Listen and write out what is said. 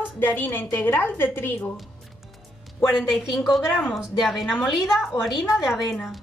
De harina integral de trigo, 45 gramos de avena molida o harina de avena.